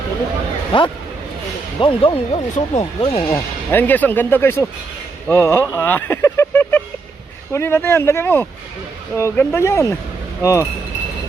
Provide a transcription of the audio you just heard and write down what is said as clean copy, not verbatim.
Ha? Gown, gown, gown, isuot mo. Gawin mo. Oh. Ayan guys, ang ganda guys oh. Oh. Ah. Kunin natin yan, lagay mo. Oh, ganda yan. Oh.